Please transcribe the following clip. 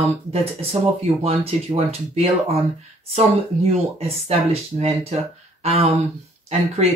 That some of you wanted, you want to build on some new establishment and create.